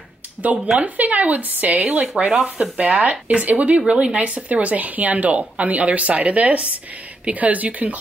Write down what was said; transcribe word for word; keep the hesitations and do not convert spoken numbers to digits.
The one thing I would say, like right off the bat, is it would be really nice if there was a handle on the other side of this, because you can